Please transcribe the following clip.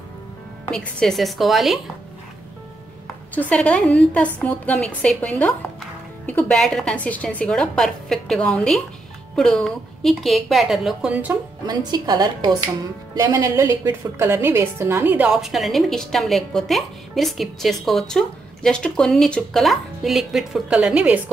Mix చేసేసుకోవాలి. చూసారు కదా ఎంత స్మూత్గా మిక్స్ అయిపోయిందో. మీకు బ్యాటర్ కన్సిస్టెన్సీ కూడా పర్ఫెక్ట్గా ఉంది. ఇప్పుడు ఈ కేక్ బ్యాటర్లో కొంచెం మంచి కలర్ కోసం lemon yellow liquid food కలర్ని వేస్తున్నాను. ఇది ఆప్షనల్ అండి, మీకు ఇష్టం లేకపోతే మీరు స్కిప్ చేసుకోవచ్చు. జస్ట్ కొన్ని చుక్కల ఈ లిక్విడ్ ఫుడ్ కలర్ని వేసుకో.